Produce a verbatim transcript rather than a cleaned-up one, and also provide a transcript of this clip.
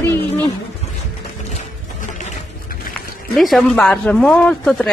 Lì c'è un bar molto.